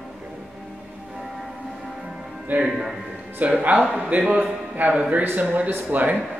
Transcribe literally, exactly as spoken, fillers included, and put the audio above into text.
There you go. So out, they both have a very similar display.